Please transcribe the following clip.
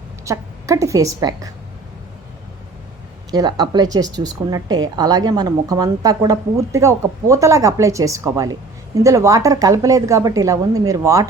చక్కటి face pack ఇలా apply చేసి చూసుకున్నట్టే అలాగే మన ముఖమంతా కూడా పూర్తిగా ఒక పూతలాగా అప్లై చేసుకోవాలి. ఇందులో వాటర్ కలపలేదు కాబట్టి ఇలా ఉంది. మీరు వాటర్